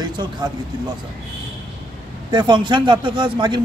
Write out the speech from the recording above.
घात घेतिल्लो आसा. तें फंक्शन जातकच मागीर.